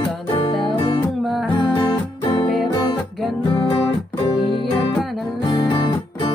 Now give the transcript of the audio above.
Ka ng tao mong mahal, pero ba't ganon? Iyak ka na lang.